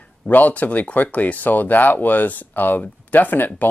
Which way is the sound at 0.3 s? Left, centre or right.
Left.